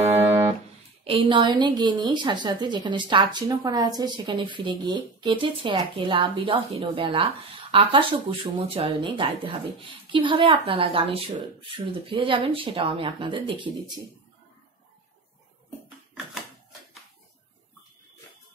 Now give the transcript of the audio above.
এই নয়নে গিয়ে নিয়ে সাথে সাথে যেখানে স্টার চিহ্ন করা আছে সেখানে ফিরে গিয়ে কেটেছে একেলা বিরহের বেলা আকাশ ও কুসুম চয়নে গাইতে হবে। কিভাবে আপনারা গানের শুরুতে ফিরে যাবেন সেটাও আমি আপনাদের দেখিয়ে দিচ্ছি।